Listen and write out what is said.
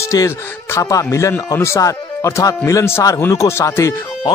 Stage Thapa मिलन अनुसार अर्थात् मिलनसार हुनुको साथै।